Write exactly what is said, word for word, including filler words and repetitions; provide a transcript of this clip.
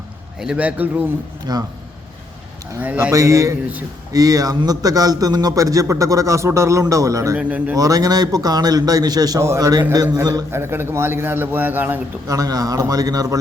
അതിൽ ബാക്കിൽ റൂം. ആ. അങ്ങനെ അപ്പൊ ഈ ജീവിച്ചു. ഈ അന്നത്തെ കാലത്ത് നിങ്ങൾ പരിചയപ്പെട്ട കുറെ കാസർഗോട്ടുകാരെല്ലാം ഉണ്ടാവുമല്ലോ അവിടെ? ഉണ്ട്, ഉണ്ട്, ഉണ്ട്. ഓറെങ്ങനെ ഇപ്പൊ കാണലുണ്ട് അതിന് ശേഷം അവിടെ ഉണ്ട് എന്നുള്ള? ഇടക്കിടക്ക് മാലിക്കിനാറിൽ പോയാൽ കാണാൻ കിട്ടും. കാണാൻ ആടെ മാലിക്കിനാർ പള്ളി.